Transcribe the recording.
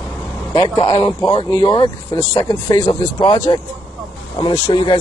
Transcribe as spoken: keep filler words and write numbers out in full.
Back to Island Park, New York, for the second phase of this project. I'm going to show you guys.